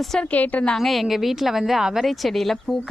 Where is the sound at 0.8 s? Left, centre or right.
Centre.